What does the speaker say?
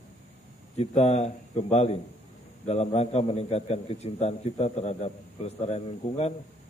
Kita kembali dalam rangka meningkatkan kecintaan kita terhadap kelestarian lingkungan.